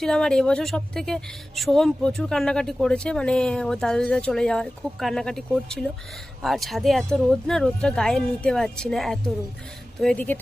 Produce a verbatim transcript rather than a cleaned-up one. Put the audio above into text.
আর এবছর সব থেকে সোহম প্রচুর কান্নাকাটি করেছে, মানে ও দাদা দিদা চলে যাওয়ায় খুব কান্নাকাটি করছিল। আর ছাদে এত রোদ না, রোদটা গায়ে নিতে পারছি না, এত রোদ। তো এদিকে।